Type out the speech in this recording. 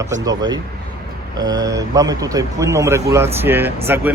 Napędowej. Mamy tutaj płynną regulację zagłębienia.